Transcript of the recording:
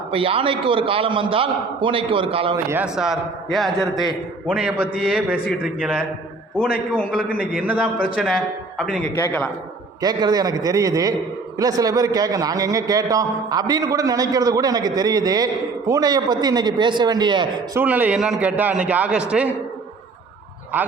இப்போ யானைக்கு ஒரு காலம் வந்தால் பூனைக்கு ஒரு காலம் வரும். ஏன் சார், ஏன் அஜரத்தே பூனையை பற்றியே பேசிக்கிட்டு இருக்கீங்களே, பூனைக்கும் உங்களுக்கு இன்றைக்கி என்னதான் பிரச்சனை அப்படின்னு நீங்கள் கேட்கலாம். கேட்குறது எனக்கு தெரியுது. இல்லை சில பேர் கேட்க நாங்கள் எங்கே கேட்டோம் அப்படின்னு கூட நினைக்கிறது கூட எனக்கு தெரியுது. பூனையை பற்றி இன்றைக்கி பேச வேண்டிய சூழ்நிலை என்னன்னு கேட்டால், இன்றைக்கி ஆகஸ்ட்டு.